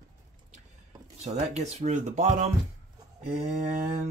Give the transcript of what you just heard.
So that gets rid of the bottom, and